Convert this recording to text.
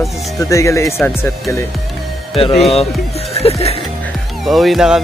Today gali is sunset gali. Pero pauwi na kami.